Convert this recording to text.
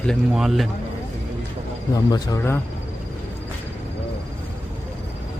Lane লম্বা চওড়া।